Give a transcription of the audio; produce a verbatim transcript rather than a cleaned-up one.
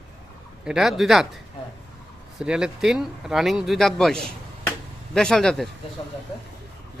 এটা দুই দাঁত। হ্যাঁ। সিরিয়ালের তিন, রানিং দুই দাঁত বয়স, দেশাল জাতের। দেশাল জাতের।